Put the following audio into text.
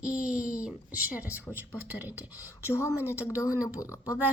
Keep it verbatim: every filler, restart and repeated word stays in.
І ще раз хочу повторити, чого мене так довго не було. По-перше,